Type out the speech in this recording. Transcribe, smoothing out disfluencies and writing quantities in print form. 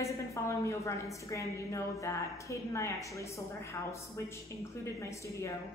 Guys have been following me over on Instagram, you know that Caden and I actually sold our house, which included my studio.